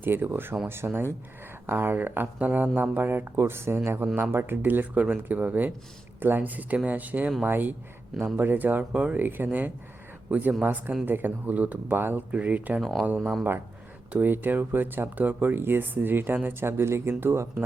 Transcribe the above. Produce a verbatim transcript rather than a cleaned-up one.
দিয়ে দেবো, সমস্যা নাই। আর আপনারা নাম্বার অ্যাড করছেন, এখন নাম্বারটা ডিলিট করবেন কীভাবে? ক্লায়েন্ট সিস্টেমে এসে মাই নাম্বারে যাওয়ার পর এখানে ওই যে মাঝখানে দেখেন হলুদ bulk return all number, তো এটার উপরে চাপ দেওয়ার পর ইয়েস রিটার্নে চাপ দিলে কিন্তু আপনার।